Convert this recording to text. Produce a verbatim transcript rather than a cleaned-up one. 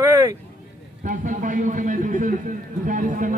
दर्शक भाइयों से मैं फिर से गुजारिश करना।